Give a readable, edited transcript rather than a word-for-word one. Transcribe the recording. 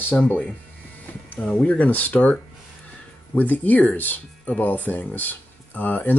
Assembly. We are going to start with the ears of all things. And